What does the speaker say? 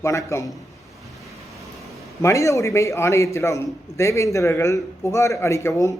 வணக்கம். மனித உரிமை ஆணையத்திடம் தேவேந்திரர்கள் புகார் அளிக்கவும்.